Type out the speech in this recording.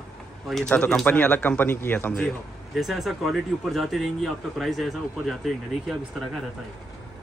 और ये अच्छा, तो कंपनी अलग कंपनी की है समझे। जी हाँ, जैसा ऐसा क्वालिटी ऊपर जाते रहेंगी आपका प्राइस ऐसा ऊपर जाते रहेंगे। देखिए आप इस तरह का रहता है।